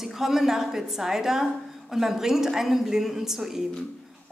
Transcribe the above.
Sie kommen nach Bethsaida und man bringt einen Blinden zu ihm.